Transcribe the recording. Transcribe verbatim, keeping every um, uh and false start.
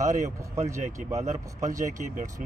هر یو په خپل ځای کې، بالر په خپل ځای کې، بیټسمن.